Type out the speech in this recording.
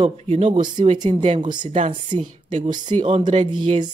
You no go see wetin dem go sit down see. They go see 100 years.